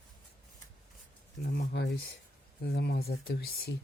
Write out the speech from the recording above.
Намагаюсь замазати всі.